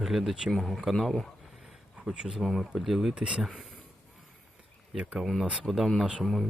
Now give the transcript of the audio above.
Глядачі мого каналу, хочу з вами поділитися, яка у нас вода в нашому